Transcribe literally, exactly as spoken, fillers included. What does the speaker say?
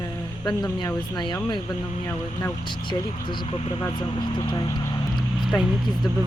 Będą miały znajomych, będą miały nauczycieli, którzy poprowadzą ich tutaj w tajniki zdobywania.